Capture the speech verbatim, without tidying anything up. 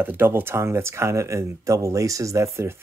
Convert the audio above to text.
The double tongue, that's kind of, and double laces, that's their